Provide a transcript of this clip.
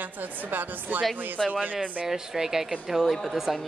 That's about as lively as he If I wanted to embarrass Drake, I could totally put this on.